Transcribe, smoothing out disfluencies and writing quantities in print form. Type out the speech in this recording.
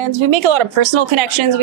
We make a lot of personal connections.